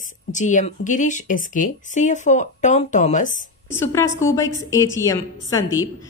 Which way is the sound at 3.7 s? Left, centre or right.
Centre.